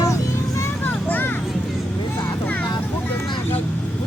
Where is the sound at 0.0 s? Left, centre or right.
Left.